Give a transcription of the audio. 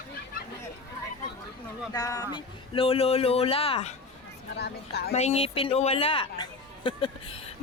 Dami. Lolo, lola. Maraming tao. May ngipin o wala.